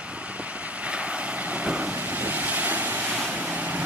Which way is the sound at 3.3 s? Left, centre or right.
Right.